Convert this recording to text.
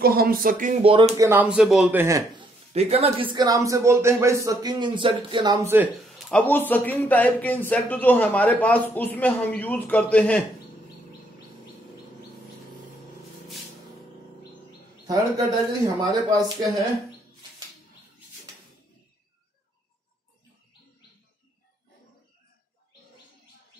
को हम sucking borer के नाम से बोलते हैं, ठीक है ना। किसके नाम से बोलते हैं भाई? सकिंग इंसेक्ट के नाम से। अब वो सकिंग टाइप के इंसेक्ट जो है हमारे पास, उसमें हम यूज करते हैं। थर्ड कैटेगरी हमारे पास क्या है?